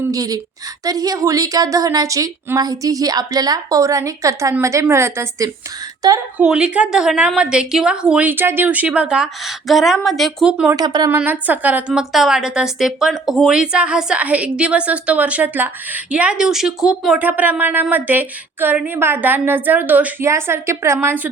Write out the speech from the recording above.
गेली. तर ही होलिका दहनाची माहिती ही आपल्याला पौराणिक कथांमध्ये मिळत असते. तर होलिका दहनामध्ये किंवा होळीच्या दिवशी बघा, घरामध्ये खूप मोठ्या प्रमाणात सकारात्मकता वाढत असते. पण होळीचा हा आहे एक दिवस असतो वर्षातला, या दिवशी खूप मोठ्या प्रमाणामध्ये करणी बाधा, नजरदोष यासारखे प्रमाणसुद्धा.